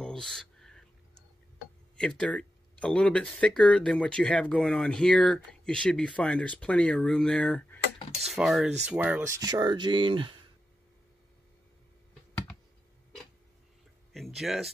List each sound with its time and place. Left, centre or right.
0.0 s a sound: centre
2.0 s speech: centre
14.1 s speech: centre